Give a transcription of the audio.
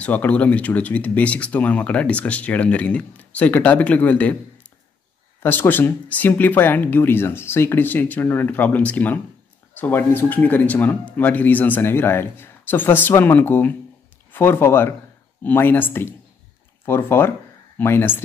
So అక్కడ కూడా మీరు చూడొచ్చు, విత్ బేసిక్స్తో మనం అక్కడ డిస్కస్ చేయడం జరిగింది. సో ఇక్కడ టాపిక్లోకి వెళ్తే first question, simplify and give reasons. So ఇక్కడ ఇచ్చినటువంటి ప్రాబ్లమ్స్కి మనం సో వాటిని సూక్ష్మీకరించి మనం వాటికి రీజన్స్ అనేవి రాయాలి. So first one మనకు 4 power -3, 4 power -3.